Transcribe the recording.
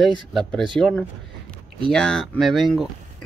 La presiono y ya me vengo.